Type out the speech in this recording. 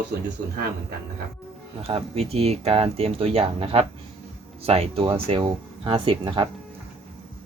0.05 เหมือนกันนะครับ วิธีการเตรียมตัวอย่างนะครับ ใส่ตัวเซลล์ 50 นะครับ